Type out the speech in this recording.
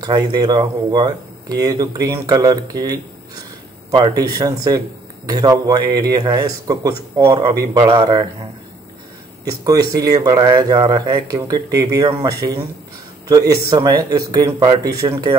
दिखाई दे रहा होगा कि ये जो ग्रीन कलर की पार्टीशन से घिरा हुआ एरिया है, इसको कुछ और अभी बढ़ा रहे हैं। इसको इसीलिए बढ़ाया जा रहा है क्योंकि टीबीएम मशीन जो इस समय इस ग्रीन पार्टीशन के